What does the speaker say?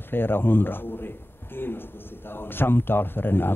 Flera hundra Suuri kiinnostus sitä on. Samtal för en.